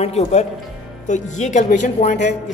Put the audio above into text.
के ऊपर। तो ये कैलिब्रेशन पॉइंट है।